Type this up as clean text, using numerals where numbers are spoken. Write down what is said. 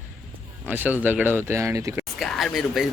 अशाच दगड होते आणि तिकडे. नमस्कार, मी रुपेश.